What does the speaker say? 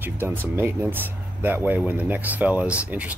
You've done some maintenance. That way when the next fella's interested